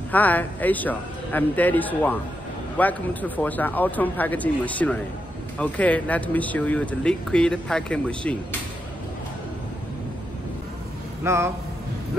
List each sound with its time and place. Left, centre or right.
0.1 s speech: centre
11.2 s speech: centre